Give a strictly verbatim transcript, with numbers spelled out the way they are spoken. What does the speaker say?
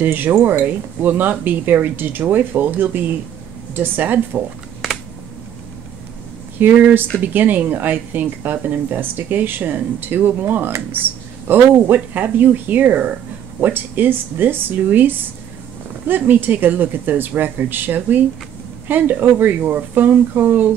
DeJoy will not be very dejoyful, he'll be desadful. Here's the beginning, I think, of an investigation. Two of Wands. Oh, what have you here? What is this, Luis? Let me take a look at those records, shall we? Hand over your phone calls.